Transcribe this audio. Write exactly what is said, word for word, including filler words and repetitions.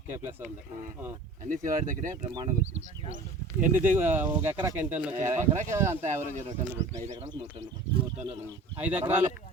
కే plus ఉంది. ఆ. అన్ని శివాడి దగ్గరే బ్రహ్మాండంగా వచ్చింది. ఎన్ని దిగు ఒక ఎకరాకి ఎన్ని టన్నులు వచ్చింది? ఎకరాకి అంత యావరేజ్ ఇరవై టన్నులు పడుతుంది. ఐదు ఎకరాలకు నూరు టన్నులు పడుతుంది. నూరు టన్నులు. ఐదు ఎకరాలు.